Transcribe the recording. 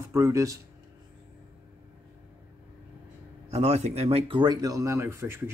Brooders, and I think they make great little nano fish because